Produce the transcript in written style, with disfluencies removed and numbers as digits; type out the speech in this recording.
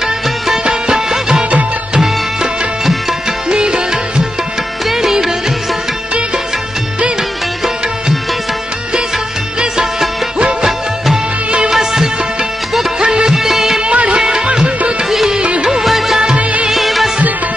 بکن تي مڙهي منڊ ٿي، هوء جا بيوس.